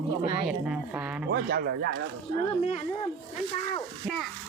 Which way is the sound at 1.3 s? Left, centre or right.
Right.